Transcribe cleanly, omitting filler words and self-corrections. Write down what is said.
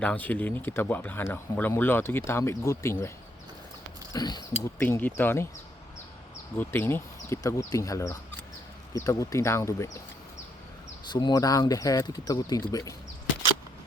Daun cili ni kito buat belah mano? Mulo-mulo tu kito ambik guting weh. Guting kito ni. Guting ni, kito guting selalu doh. Kito guting daun tubik. Semuo daun dehe tu kito guting tubik.